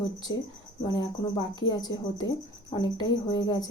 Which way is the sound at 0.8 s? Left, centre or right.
Centre.